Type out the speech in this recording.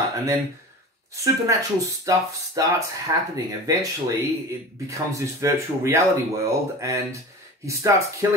And then supernatural stuff starts happening. Eventually, it becomes this virtual reality world, and he starts killing.